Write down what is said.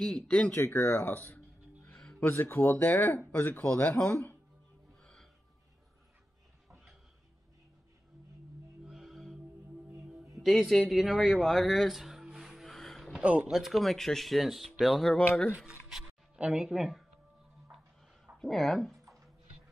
Heat, didn't you, girls? Was it cold there? Was it cold at home? Daisy, do you know where your water is? Oh, let's go make sure she didn't spill her water. Emmy, come here. Come here, Em.